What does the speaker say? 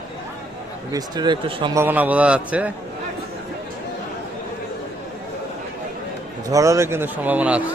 বৃষ্টির একটু সম্ভাবনা বোঝা যাচ্ছে, ঝড়েরও কিন্তু সম্ভাবনা আছে।